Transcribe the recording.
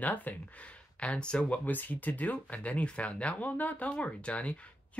Nothing. And so what was he to do? And then he found out, well, no, don't worry, Johnny.